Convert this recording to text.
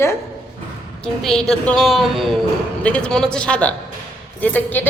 কিন্তু এইটা তো দেখেছি মনে হচ্ছে সাদা, যেটা কেটে।